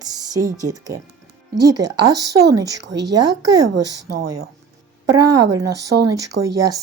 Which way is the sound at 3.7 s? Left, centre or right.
Right.